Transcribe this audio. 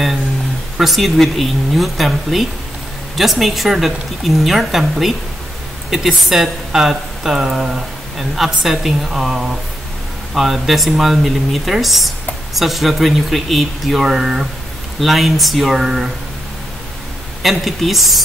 Then proceed with a new template. Just make sure that in your template it is set at an upsetting of decimal millimeters, such that when you create your lines, your entities